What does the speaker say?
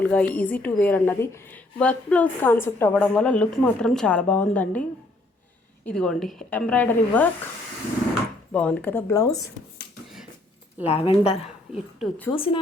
Easy to wear అన్నది. Work blouse concept అవ్వడం వల్ల లుక్ మాత్రం చాలా బాగుందండి. ఇదిగోండి, ఎంబ్రాయిడరీ వర్క్ బాగుంది కదా బ్లౌజ్. లావెండర్ ఎటు చూసినా.